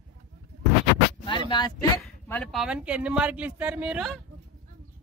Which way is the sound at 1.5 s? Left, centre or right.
Centre.